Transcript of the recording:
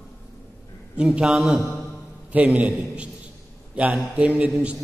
imkanı temin edilmiştir. Yani temin edilmiştir.